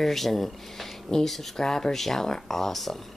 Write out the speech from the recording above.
And new subscribers, y'all are awesome.